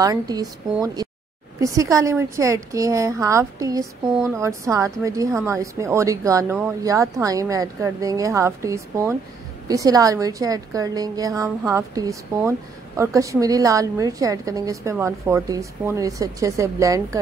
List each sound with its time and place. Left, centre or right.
0.0 s a woman's voice: centre